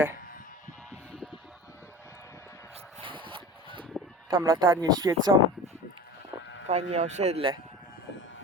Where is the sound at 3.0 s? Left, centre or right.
Right.